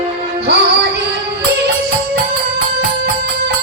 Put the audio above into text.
Hare Krishna.